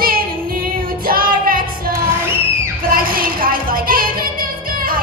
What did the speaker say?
In a new direction, but I think I like it. That was good, that was good.